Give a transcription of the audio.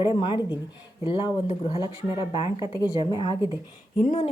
ಮಾಡಿದ್ದೀವಿ. ಎಲ್ಲ ಒಂದು ಗೃಹಲಕ್ಷ್ಮಿಯರ ಬ್ಯಾಂಕ್ ಖಾತೆಗೆ ಜಮೆ ಆಗಿದೆ. ಇನ್ನೂ.